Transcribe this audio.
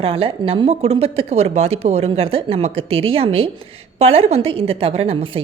நம்ம குடும்பத்துக்கு ஒரு பாதிப்பு வருங்கிறது நமக்கு தெரியாமே பலர் வந்து இந்த தவறை நம்ம செய்வோம்.